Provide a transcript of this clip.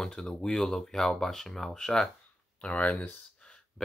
To the will of Yahweh Shai. All right, and it's